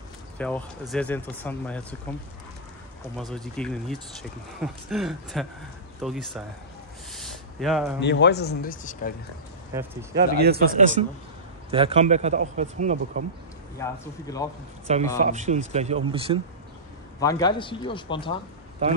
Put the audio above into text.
Wäre auch sehr, sehr interessant, mal herzukommen, um mal so die Gegenden hier zu checken. Der Doggy-Style. Ja, Nee, Häuser sind richtig geil. Heftig. Ja, wir gehen jetzt was essen. Der Herr Kamberg hat auch jetzt Hunger bekommen. Ja, so viel gelaufen. Ich sagen, wir verabschieden uns gleich auch ein bisschen. War ein geiles Video, spontan.